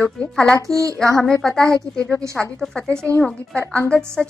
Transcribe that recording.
के। हालांकि हमें पता है कि तेजो की शादी तो फतेह से ही होगी, पर अंगद सच।